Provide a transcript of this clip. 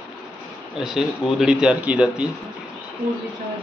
ऐसे गोदड़ी तैयार की जाती है।